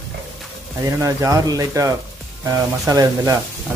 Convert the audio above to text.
அது என்னென்னா ஜாரில் லைட்டாக மசாலா இருந்தில்ல.